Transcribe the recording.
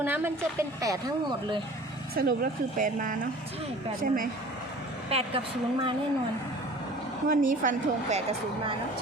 นะมันจะเป็น8ทั้งหมดเลย สรุปแล้วคือ8มาเนาะ ใช่8 ใช่ไหม 8กับ0มาแน่นอน งวดนี้ฟันธง8กับ0มาเนาะ